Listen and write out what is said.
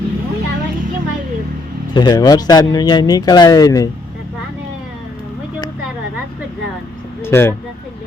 હું આવવાની કેમ આવી? છે વરસાદનું અહીંયા નીકળાય નહીં. આને મુજે ઉતારવા રાજકોટ જવાનું છે. છે.